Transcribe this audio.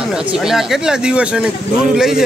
અને આ કેટલા દિવસ એને દૂર લઈ જાય?